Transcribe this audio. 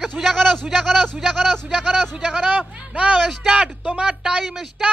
সোজা করো, সোজা করো, সোজা করো, সোজা করো, সোজা করো। নাও স্টার্ট, তোমার টাইম স্টার্ট।